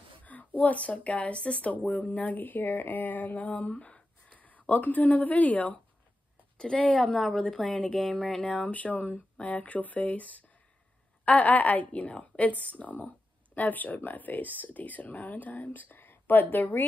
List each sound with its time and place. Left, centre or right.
0.2 s speech: left
6.6 s a woman's voice: centre
8.4 s speech: left